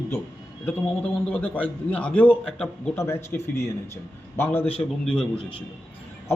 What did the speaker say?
উদ্যোগ, এটা তো মমতা বন্দ্যোপাধ্যায় কয়েকদিন আগেও একটা গোটা ব্যাচকে ফিরিয়ে এনেছেন, বাংলাদেশে বন্দী হয়ে বসেছিল।